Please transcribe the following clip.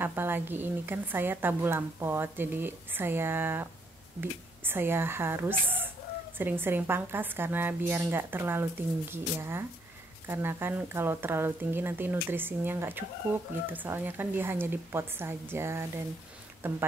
Apalagi ini kan saya tabulampot, jadi saya harus sering-sering pangkas karena biar nggak terlalu tinggi ya. Karena kan kalau terlalu tinggi nanti nutrisinya nggak cukup gitu, soalnya kan dia hanya di pot saja dan tempat.